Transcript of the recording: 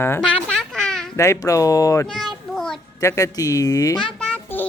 บาบาค่ะ ได้โปรด ได้โปรด จักรจี ตาตาตี